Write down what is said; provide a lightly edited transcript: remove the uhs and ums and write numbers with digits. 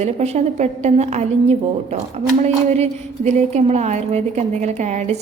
പക്ഷെ അത് പെട്ടെന്ന് അലിഞ്ഞു പോകും കേട്ടോ. അപ്പോൾ നമ്മൾ ഈ ഒരു ഇതിലേക്ക് നമ്മൾ ആയുർവേദിക് എന്തെങ്കിലുമൊക്കെ ആഡ്